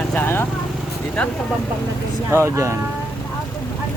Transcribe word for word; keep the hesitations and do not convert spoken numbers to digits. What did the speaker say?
Sa ano? Dito? Sa bambang na ganyan. Oh, dyan.